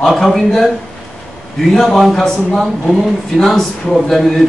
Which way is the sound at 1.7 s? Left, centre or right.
Centre.